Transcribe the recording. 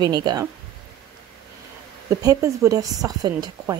Vinegar. The peppers would have softened quite.